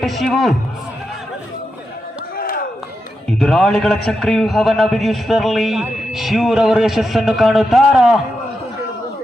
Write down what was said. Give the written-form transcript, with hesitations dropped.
ಶಿವು ಎದುರಾಳಿಗಳ ಚಕ್ರವ್ಯೂಹವನ್ನು ಭೇದಿಸುವುದರಲ್ಲಿ ಶಿವರವರು ಯಶಸ್ಸನ್ನು ಕಾಣುತ್ತಾರಾ?